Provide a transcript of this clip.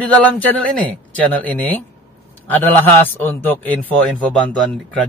Di dalam channel ini. Channel ini adalah khas untuk info-info bantuan kerajaan.